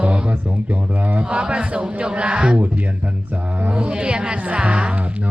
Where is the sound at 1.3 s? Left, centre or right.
Right.